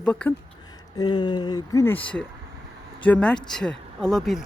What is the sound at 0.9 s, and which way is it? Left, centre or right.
Speech, centre.